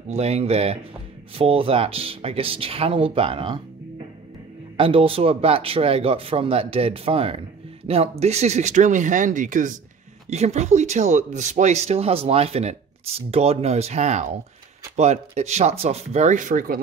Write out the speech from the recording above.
Laying there for that, I guess, channel banner, and also a battery I got from that dead phone. Now, this is extremely handy because you can probably tell the display still has life in it. It's God knows how, but it shuts off very frequently.